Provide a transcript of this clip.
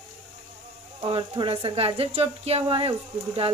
और थोड़ा सा गाजर चॉप्ड किया हुआ है उसको भी डाल।